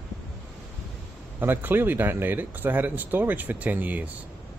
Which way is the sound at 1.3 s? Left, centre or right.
Right.